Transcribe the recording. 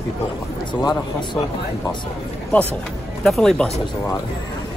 People, it's a lot of hustle and bustle. Bustle. Definitely bustle. There's a lot.